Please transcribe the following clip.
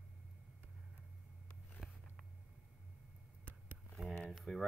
And if we